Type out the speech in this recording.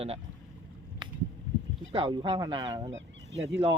น่ะ ชุดเก่าอยู่ข้างพนานั่นแหละเนี่ยที่รอ